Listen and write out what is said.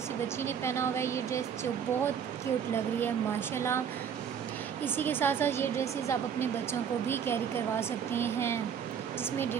सी बच्ची ने पहना हुआ है ये ड्रेस, जो बहुत क्यूट लग रही है माशाल्लाह। इसी के साथ साथ ये ड्रेसेस आप अपने बच्चों को भी कैरी करवा सकते हैं, जिसमें।